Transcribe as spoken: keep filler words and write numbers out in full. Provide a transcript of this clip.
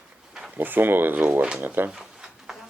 Усунули зауваження, так?